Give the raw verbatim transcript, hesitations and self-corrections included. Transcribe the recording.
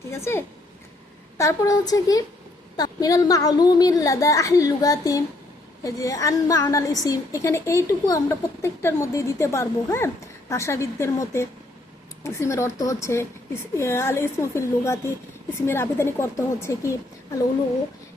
ঠিক আছে? তারপরে হচ্ছে কি, মিনাল মালুমিল লাদা আহলি লুগাতি, এই যে আন মা'নাল ইসিম, এখানে এইটুকু আমরা প্রত্যেকটার মধ্যেই দিতে পারবো। হ্যাঁ, ভাষাবিদদের মতে ইসিমের অর্থ হচ্ছে আল ইসমু ফিল লুগাতি, ইসিমের আবিধানিক অর্থ হচ্ছে কি আল উলু।